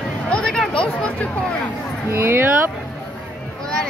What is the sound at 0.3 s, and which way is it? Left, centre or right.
Chatter, centre.